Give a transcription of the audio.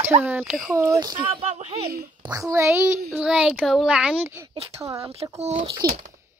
Time to horsey. How about him? Play Legoland. It's time to horsey.